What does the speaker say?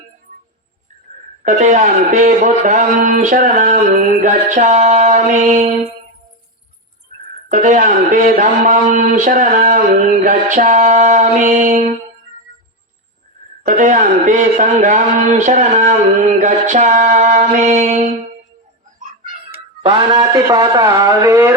Tatiyampi buddhaṃ saraṇaṃ gacchāmi. Tatiyampi dhammaṃ saraṇaṃ gacchāmi. Tatiyampi saṅghaṃ saraṇaṃ gacchāmi. Pāṇātipātā